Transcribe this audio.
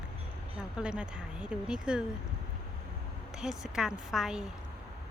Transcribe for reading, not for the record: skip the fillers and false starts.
เราก็เลยมาถ่ายให้ดูนี่คือ เทศกาลไฟ